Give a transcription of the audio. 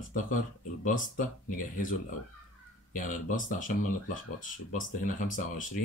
نفتكر البسط نجهزه الأول، يعني البسط عشان ما نتلخبطش. البسط هنا 25.